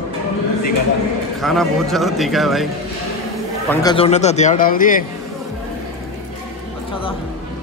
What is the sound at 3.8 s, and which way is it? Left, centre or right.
Speech, centre.